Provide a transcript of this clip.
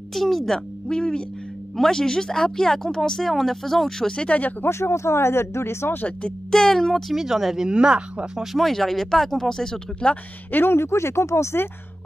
Timide. Oui. Moi, j'ai juste appris à compenser en faisant autre chose. C'est-à-dire que quand je suis rentrée dans l'adolescence, j'étais tellement timide, j'en avais marre, quoi. Franchement, et j'arrivais pas à compenser ce truc-là. Et donc, du coup, j'ai compensé.